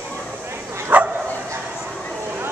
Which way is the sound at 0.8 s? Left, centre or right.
Right.